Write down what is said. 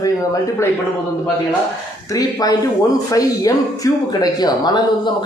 Multiply பண்ணும்போது வந்து பார்த்தீங்கன்னா 3.15 m cube கிடைக்கும். மணல் வந்து நமக்கு.